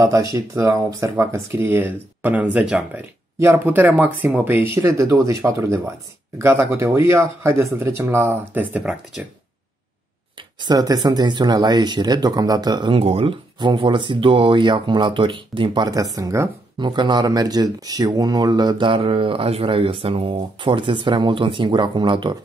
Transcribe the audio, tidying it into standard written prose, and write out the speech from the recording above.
Datasheet am observat că scrie până în 10 amperi. Iar puterea maximă pe ieșire de 24 de W. Gata cu teoria, haideți să trecem la teste practice. Să testăm tensiunea la ieșire, deocamdată în gol. Vom folosi doi acumulatori din partea stângă. Nu că n-ar merge și unul, dar aș vrea eu să nu forțez prea mult un singur acumulator.